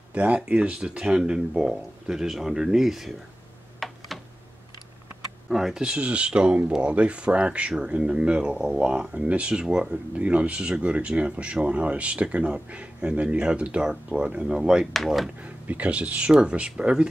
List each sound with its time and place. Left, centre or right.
0.1 s speech: right; by 3.2 s centre
3.8 s computer keyboard: centre
5.5 s speech: centre
5.9 s speech: right
15.4 s speech: right